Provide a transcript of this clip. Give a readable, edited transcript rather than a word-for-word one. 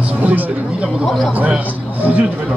見たことがない。